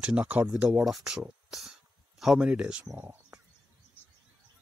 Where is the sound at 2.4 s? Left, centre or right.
Centre.